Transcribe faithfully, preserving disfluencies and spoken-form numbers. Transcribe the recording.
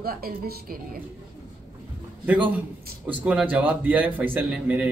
होगा एलविश के लिए? देखो, उसको ना जवाब दिया है फैसल ने मेरे।